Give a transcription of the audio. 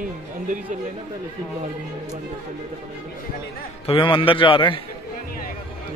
अंदर ही चल रहे ना पहले, फिर बाहर घूमने अंदर चल रहे थे। तो अभी हम अंदर जा रहे हैं।